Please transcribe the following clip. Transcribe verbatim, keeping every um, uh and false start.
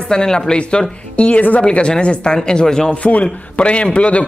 Están en la Play Store y esas aplicaciones están en su versión full. Por ejemplo, de